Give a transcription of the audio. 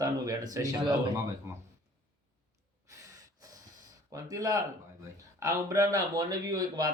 વેણ છે શિવાભાઈ. ખમા ભાઈ, ખમા. કાંતિલાલ, ભાઈ ભાઈ. આ ઉમરાના મોનવીઓ એક વાત.